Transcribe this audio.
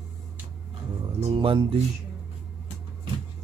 Nung Monday.